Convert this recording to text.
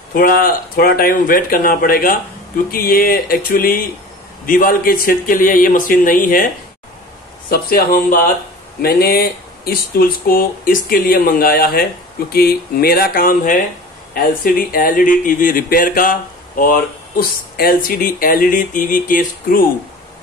थोड़ा थोड़ा time wait करना पड़ेगा, क्योंकि ये एक्चुअली दीवार के छेद के लिए ये मशीन नहीं है। सबसे अहम बात, मैंने इस टूल्स को इसके लिए मंगाया है क्योंकि मेरा काम है LCD LED TV repair का, और उस LCD LED TV के स्क्रू।